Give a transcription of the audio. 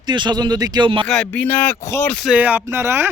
আত্মীয় স্বজন যদি কেউ মাখায় বিনা খরচে আপনারা।